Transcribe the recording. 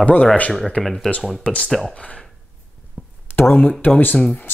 My brother actually recommended this one, but still. Throw me some